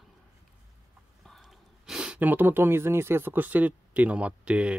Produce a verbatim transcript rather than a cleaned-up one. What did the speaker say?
で、もともと水に生息してるっていうのもあって、